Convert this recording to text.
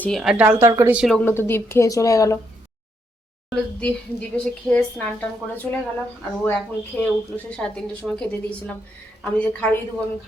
আর ডাল তরকারি ছিল, ওগুলো তো দীপ খেয়ে চলে গেল। দীপ এসে খেয়ে স্নান টান করে চলে গেল। আর ও এখন খেয়ে উঠলো, সে 3:30-র সময় খেতে দিয়েছিলাম। আমি যে খাইয়ে দেবো, আমি।